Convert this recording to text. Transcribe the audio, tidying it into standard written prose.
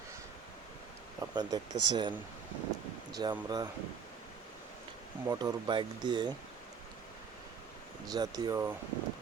আপনারা দেখতেছেন যে আমরা মোটর বাইক দিয়ে জাতীয়।